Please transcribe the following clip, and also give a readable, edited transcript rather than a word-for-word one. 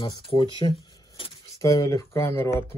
На скотче вставили в камеру.